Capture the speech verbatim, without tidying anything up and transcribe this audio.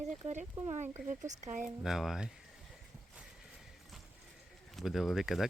Таку рибку маленьку випускаємо. Давай. Буде велика, да?